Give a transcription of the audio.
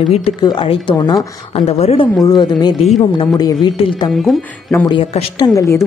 வீட்டுக்கு அழைத்தோன்னா அந்த வருடம் முழுவதுமே தெய்வம் நம்முடைய வீட்டில் தங்கும். நம்முடைய கஷ்டங்கள் எது.